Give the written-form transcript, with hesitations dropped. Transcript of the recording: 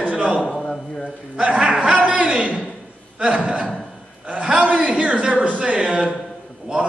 On. How many here has ever said, what